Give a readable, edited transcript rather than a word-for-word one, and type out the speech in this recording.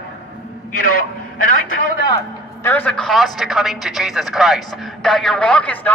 You know, and I tell that there's a cost to coming to Jesus Christ, that your walk is not